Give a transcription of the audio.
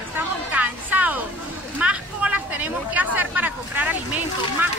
Estamos cansados, más colas tenemos que hacer para comprar alimentos, más